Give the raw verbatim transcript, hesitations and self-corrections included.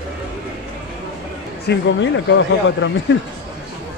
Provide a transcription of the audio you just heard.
Cinco mil, acá abajo cuatro mil.